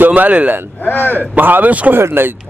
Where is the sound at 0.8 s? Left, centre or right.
Left.